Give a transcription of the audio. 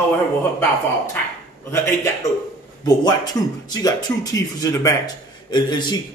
Her with her mouth all tight. Ain't got no, but what two? She got two teeth in the back, and she.